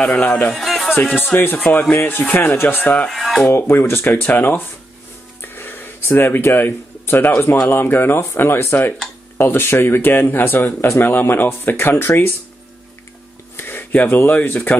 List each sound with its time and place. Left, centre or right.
0.0 s speech: left
0.6 s music: centre
0.9 s speech: left
3.1 s music: centre
3.4 s speech: left
5.4 s a sound: left
7.6 s speech: left
13.6 s speech: left